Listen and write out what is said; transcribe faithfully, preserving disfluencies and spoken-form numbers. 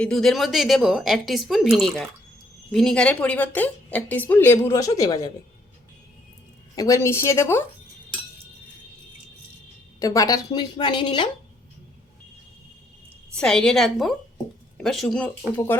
এই দুধের মধ্যেই দেব এক স্পুন ভিনিগার। ভিনিগারের পরিবর্তে এক স্পুন লেবুর রসও দেওয়া যাবে। একবার মিশিয়ে দেব। তো বাটার মিল্ক বানিয়ে নিলাম, সাইডে রাখবো। এবার শুকনো উপকরণ।